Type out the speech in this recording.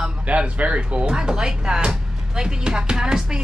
That is very cool. I like that. I like that you have counter space.